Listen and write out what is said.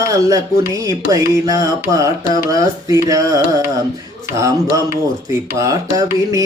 నీ పైన పాట వ్రాస్తిరా. సాంబమూర్తి పాట విని.